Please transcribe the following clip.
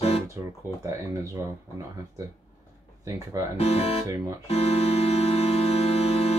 Able to record that in as well and not have to think about anything too much.